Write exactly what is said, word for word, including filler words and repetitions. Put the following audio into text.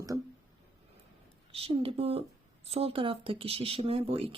Şimdi bu sol taraftaki şişimi bu iki